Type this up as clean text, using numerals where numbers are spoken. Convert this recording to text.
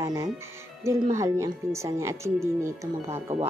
Dahil mahal niya ang pinsan niya at hindi niya ito magagawa.